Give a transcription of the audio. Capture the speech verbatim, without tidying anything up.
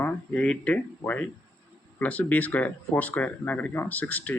Eight y plus b square four square என்ன கிடைக்கும்? Sixteen.